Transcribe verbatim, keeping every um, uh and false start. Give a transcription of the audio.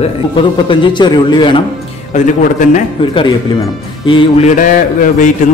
മുപ്പത് മുപ്പത്തഞ്ച് ചെറിയുള്ളി വേണം. അതിന്റെ കൂടെ തന്നെ ഒരു കറിവേപ്പില വേണം. ഈ ഉള്ളിയുടെ വെയിറ്റ് എന്ന്